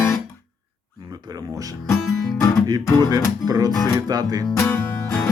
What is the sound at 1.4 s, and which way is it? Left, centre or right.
Music, right.